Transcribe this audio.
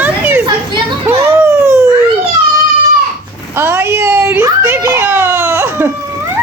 Saklayalım mı? Hayır, istemiyor.